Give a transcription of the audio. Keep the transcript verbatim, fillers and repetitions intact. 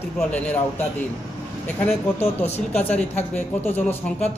ত্রিপুরা ল্যান্ডের আওতাধীন, এখানে কত তহসিল কাচারি থাকবে, কত জনসংখ্যা।